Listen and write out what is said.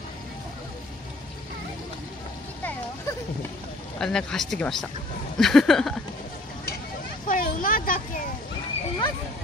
来たよ。あれ、なんか走ってきました。これ馬だけ。馬。